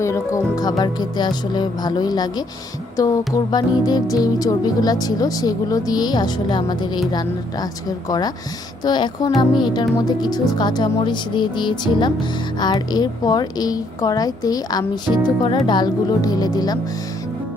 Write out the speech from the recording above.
এরকম খাবার খেতে আসলে ভালোই লাগে। তো কোরবানি ঈদের যেই চর্বিগুলো ছিল সেগুলো দিয়েই আসলে আমাদের এই রান্নাটা আজকের করা। তো এখন আমি এটার মধ্যে কিছু কাঁচামরিচ দিয়ে দিয়েছিলাম, আর এরপর এই কড়াইতেই আমি সিদ্ধ করা ডালগুলো ঢেলে দিলাম।